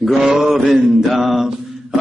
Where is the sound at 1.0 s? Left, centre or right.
Centre.